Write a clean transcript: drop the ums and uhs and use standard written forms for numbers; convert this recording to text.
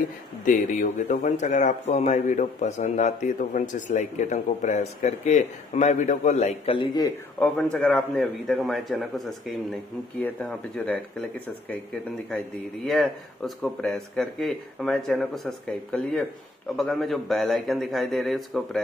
दे रही होगी। तो फ्रेंड्स अगर आपको हमारी वीडियो पसंद आती है तो फ्रेंड्स इस लाइक के बटन को प्रेस करके हमारे वीडियो को लाइक कर लीजिए। और फ्रेंड्स अगर आपने अभी तक हमारे चैनल को सब्सक्राइब नहीं किया तो यहाँ पे जो रेड कलर के सब्सक्राइब के बटन दिखाई दे रही है उसको प्रेस करके हमारे चैनल को सब्सक्राइब कर लीजिए और बगल में जो बेल आइकन दिखाई दे रही है उसको प्रेस।